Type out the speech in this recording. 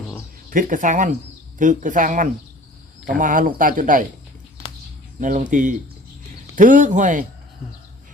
ผิดก็สร้างมันถือก็สร้างมัน ก็มาหาหลวงตาจนได้ ในหลวงตี ถือห้วย